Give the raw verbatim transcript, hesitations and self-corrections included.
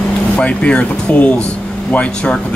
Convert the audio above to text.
White bear at the poles, white shark at the